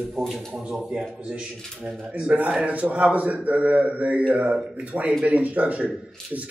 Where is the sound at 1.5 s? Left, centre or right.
Centre.